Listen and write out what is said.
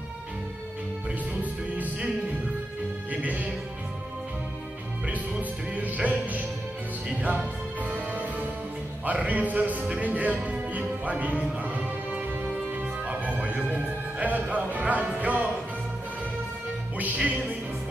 В присутствии сильных имеют, в присутствии женщин сидят. О рыцарстве нет и помина. По-моему, это вранье. Мужчины.